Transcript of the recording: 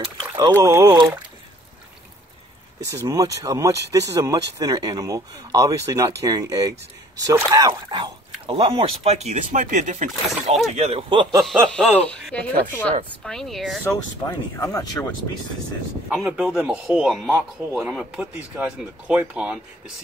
Oh, whoa, whoa, whoa. This is a much thinner animal, obviously not carrying eggs. So, ow, ow. A lot more spiky. This might be a different species altogether. Whoa. Yeah, he looks a lot spinier. So spiny. I'm not sure what species this is. I'm gonna build them a hole, a mock hole, and I'm gonna put these guys in the koi pond to see.